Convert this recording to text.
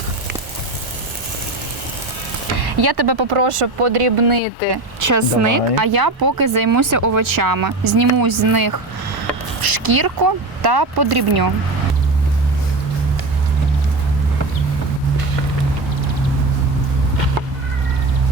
Я тебе попрошу подрібнити часник, Давай. а я поки займуся овочами. Зніму з них шкірку та подрібню.